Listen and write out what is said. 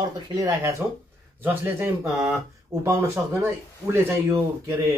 त खेलिराखेका छौँ, जसले चाहिँ उभ्याउन सक्दैन उसले चाहिँ यो के अरे।